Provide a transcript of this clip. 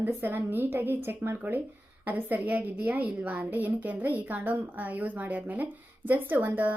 ಒಂದು ಸಲ ನೀಟಾಗಿ ಚೆಕ್ ಮಾಡ್ಕೊಳ್ಳಿ, ಅದು ಸರಿಯಾಗಿದೆಯಾ ಇಲ್ವಾ ಅಂದರೆ. ಏನಕ್ಕೆ ಅಂದರೆ ಈ ಕಾಂಡೋಮ್ ಯೂಸ್ ಮಾಡಿ ಆದಮೇಲೆ ಜಸ್ಟ್ ಒಂದು